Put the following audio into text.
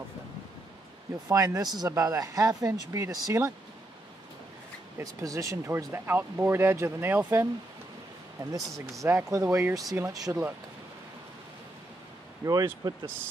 You'll find this is about a half-inch bead of sealant. It's positioned towards the outboard edge of the nail fin, and this is exactly the way your sealant should look. You always put the